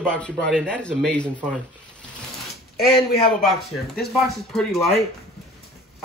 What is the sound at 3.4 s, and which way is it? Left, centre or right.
Speech, centre.